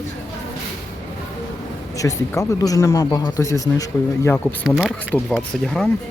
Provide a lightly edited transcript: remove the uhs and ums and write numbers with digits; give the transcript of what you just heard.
Щось і кави дуже нема багато зі знижкою. Якобс Монарх 120 грам.